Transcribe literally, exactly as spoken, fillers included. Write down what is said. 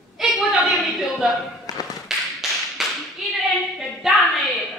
Ik moet dat hier niet dulden. Iedereen gedaan met eten.